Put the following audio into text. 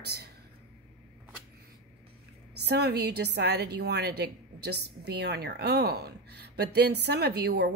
Some of you decided you wanted to just be on your own. But then some of you were